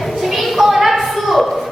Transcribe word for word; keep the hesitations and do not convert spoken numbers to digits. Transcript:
Şimdi ilk olarak su.